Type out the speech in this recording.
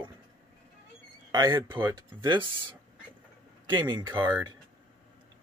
I had put this gaming card.